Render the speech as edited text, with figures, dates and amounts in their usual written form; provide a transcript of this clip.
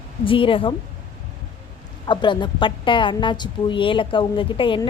ஜீரகம், அப்புறம் அந்த பட்டை, அன்னாச்சி பூ, ஏலக்காய், உங்ககிட்ட என்ன.